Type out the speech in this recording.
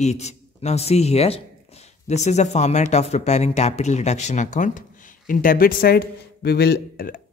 Each. Now see here, this is the format of preparing capital reduction account. In debit side, we will